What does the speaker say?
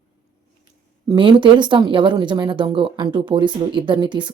మేము తేలుస్తాం ఎవరు నిజమైన దొంగో అంటూ పోలీసులు ఇద్దరిని తీసుకు.